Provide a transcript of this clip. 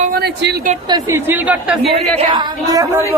মানে চিল করতেছি, চিল করতেছি। এই দেখেন।